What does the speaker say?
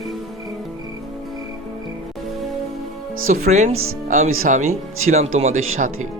So friends, আমি সামি ছিলাম তোমাদের সাথে।